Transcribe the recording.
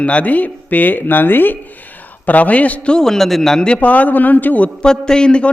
నది ప్రవహిస్తూ ఉన్నది. నందిపాదము నుంచి ఉత్పత్తి అయింది.